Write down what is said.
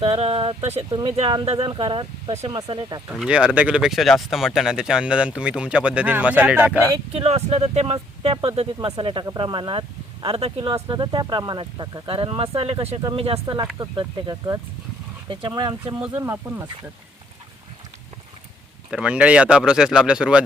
तर तसे तुम्ही ज्या अंदाजान कराल तसे मसाले टाका. म्हणजे अर्धा किलोपेक्षा जास्त मटण आहे, त्याच्या अंदाजान तुम्ही तुमच्या पद्धतीने मसाले म्हणजे आता आपले टाका. 1 किलो असलं तर ते त्या पद्धतीत मसाले टाका प्रमाणात, अर्धा किलो असलं तर त्या प्रमाणात टाका, कारण मसाले कसे कमी जास्त लागतात प्रत्येकाकच, त्याच्यामुळे आमचे मोजून मापून नसतात. तर मंडळी, आता प्रोसेसला आपल्या सुरुवात.